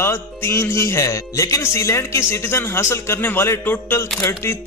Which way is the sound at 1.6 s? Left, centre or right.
Left.